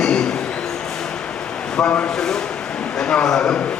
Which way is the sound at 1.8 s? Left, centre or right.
Centre.